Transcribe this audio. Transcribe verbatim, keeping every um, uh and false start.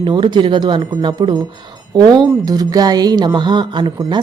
నోరు తిరగదు అనుకున్నప్పుడు ఓం దుర్గాయై నమః అనుకున్నా.